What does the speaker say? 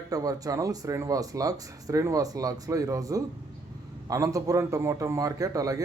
Our channel Srinivas vlogs. Srinivas లాగ్స్లో ఈరోజు Anantapuram tomato market అలాగే.